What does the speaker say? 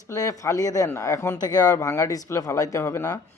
Display ফালিয়ে দেন, এখন থেকে আর ভাঙা ডিসপ্লে ফালাইতে হবে না।